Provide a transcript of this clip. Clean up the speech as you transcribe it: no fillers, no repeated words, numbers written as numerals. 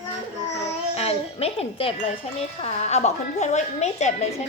ไม่เห็นเจ็บเลยใช่ไหมคะบอกเพื่อนๆว่าไม่เจ็บเลยใช่